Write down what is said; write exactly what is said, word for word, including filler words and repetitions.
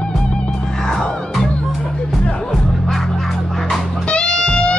How?